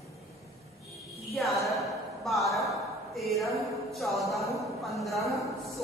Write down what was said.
11, 12, 13, 14, 15,